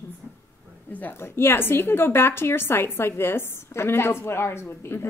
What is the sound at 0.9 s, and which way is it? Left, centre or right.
A woman's voice, left.